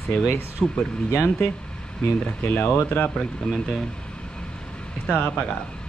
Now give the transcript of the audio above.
Se ve súper brillante, mientras que la otra prácticamente estaba apagada.